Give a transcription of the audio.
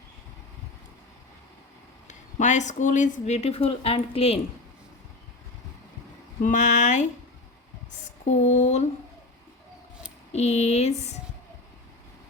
My school is beautiful and clean. My school is